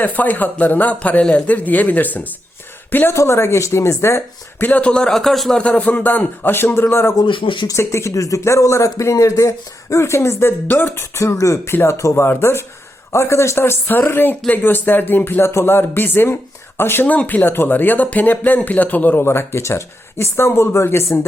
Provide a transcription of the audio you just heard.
Fay hatlarına paraleldir diyebilirsiniz. Platolara geçtiğimizde platolar akarsular tarafından aşındırılarak oluşmuş yüksekteki düzlükler olarak bilinirdi. Ülkemizde 4 türlü plato vardır. Arkadaşlar, sarı renkle gösterdiğim platolar bizim aşınım platoları ya da peneplen platoları olarak geçer. İstanbul bölgesinde.